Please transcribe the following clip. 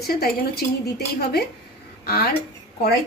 তাই জন্য চিনি দিতেই হবে। আর কড়াই।